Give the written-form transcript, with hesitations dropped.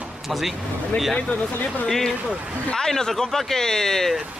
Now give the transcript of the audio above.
Así. Y ya. No salí, pero Y, ay, nuestro compa que.